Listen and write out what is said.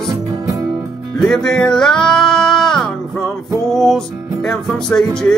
Lived and learned from fools and from sages.